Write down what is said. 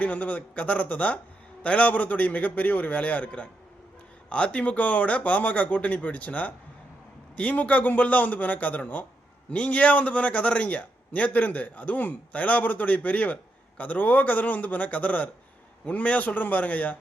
வந்து கதறத்தை தான் தைலாபுரத்துடைய மிகப்பெரிய ஒரு வேலையாக இருக்கிறாங்க. அதிமுகவோட பாமக கூட்டணி போயிடுச்சுன்னா திமுக கும்பல் தான் வந்து போனா கதறணும். நீங்கள் ஏன் வந்து போனா கதறீங்க? நேத்திருந்து அதுவும் தைலாபுரத்துடைய பெரியவர் கதறோ கதறன்னு வந்து போனா கதறாரு. உண்மையாக சொல்கிறேன் பாருங்க ஐயா.